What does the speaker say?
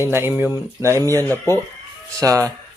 Na-immune na po sa